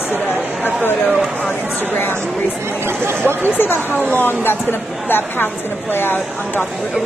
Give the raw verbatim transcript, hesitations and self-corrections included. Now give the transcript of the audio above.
A, a photo on Instagram recently. What can you say about how long that's gonna that path is gonna play out on Gotham? Are we